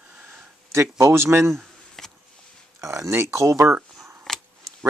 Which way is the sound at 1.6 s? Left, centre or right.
Centre.